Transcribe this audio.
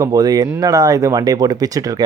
போது என்னடா இது மண்டை போட்டு பிச்சுட்டு இருக்க.